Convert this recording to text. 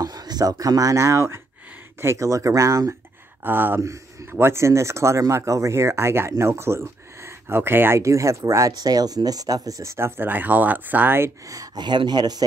So come on out, take a look around. What's in this cluttermuck over here? I got no clue. Okay, I do have garage sales, and this stuff is the stuff that I haul outside. I haven't had a sale.